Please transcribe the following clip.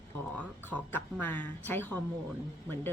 ขอกลับมาใช้ฮอร์โมนเหมือนเดิม